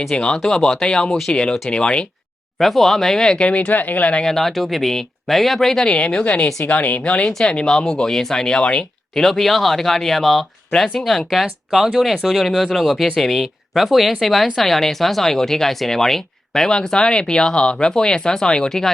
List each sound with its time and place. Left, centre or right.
0.2 s speech: centre
2.6 s speech: centre
3.3 s speech: left
3.7 s speech: left
4.3 s speech: centre
5.9 s speech: left
7.0 s speech: left; by 11.3 s centre
11.3 s speech: centre
16.6 s speech: centre